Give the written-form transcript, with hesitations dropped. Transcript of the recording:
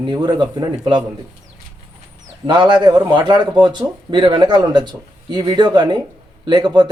నివురగప్పిన నిప్పులాగుంది. నాలాగా ఎవరు మాట్లాడకపోవచ్చు, మీరు వెనకాల ఉండొచ్చు. ఈ వీడియో కానీ లేకపోతే.